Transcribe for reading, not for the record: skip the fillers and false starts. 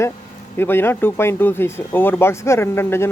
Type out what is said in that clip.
இது பார்த்தீங்கன்னா 2.2 சைஸ். ஒவ்வொரு பாக்ஸுக்கும் ரெண்டு ரெண்டு டஜன்.